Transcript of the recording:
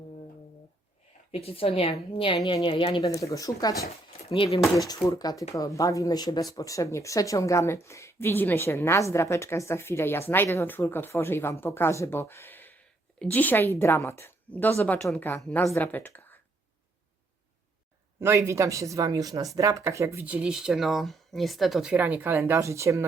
Wiecie co, nie, nie, nie, nie, ja nie będę tego szukać. Nie wiem, gdzie jest czwórka, tylko bawimy się bezpotrzebnie, przeciągamy. Widzimy się na zdrapeczkach za chwilę. Ja znajdę tą czwórkę, otworzę i Wam pokażę, bo dzisiaj dramat. Do zobaczonka na zdrapeczkach. No i witam się z Wami już na zdrapkach. Jak widzieliście, no niestety otwieranie kalendarzy, ciemno.